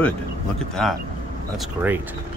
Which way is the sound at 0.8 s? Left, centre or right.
Centre.